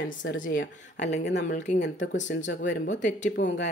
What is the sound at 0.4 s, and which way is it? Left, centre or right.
Speech, left.